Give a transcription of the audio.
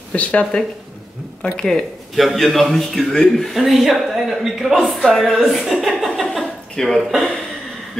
Bist du fertig? Mhm. Okay. Ich habe ihr noch nicht gesehen. Und ich habe deine. Wie groß deine ist. Okay, warte.